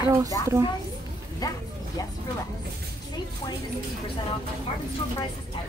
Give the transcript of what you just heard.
Rostro. Yes for less. Save 20 to 60% off department store prices at